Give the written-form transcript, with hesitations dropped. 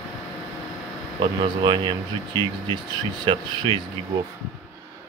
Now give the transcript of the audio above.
Под названием GTX 1060 6 гигов.